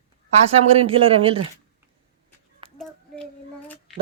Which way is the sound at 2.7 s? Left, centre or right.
Centre.